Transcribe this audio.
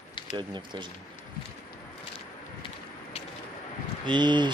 5 днів в тиждень. І